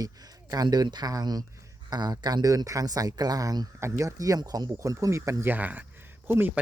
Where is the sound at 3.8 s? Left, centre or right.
Right.